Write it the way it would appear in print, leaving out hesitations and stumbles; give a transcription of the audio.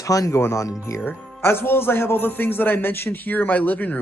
Ton going on in here. As well as I have all the things that I mentioned here in my living room.